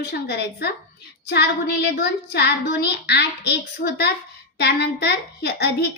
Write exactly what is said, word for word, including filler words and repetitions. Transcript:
करायचं. चार गुणिले दोन, चार दोन्ही आठ एक्स होतात. त्यानंतर हे अधिक.